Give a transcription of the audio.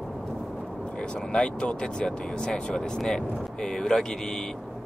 その内藤哲也という選手がですね、裏切り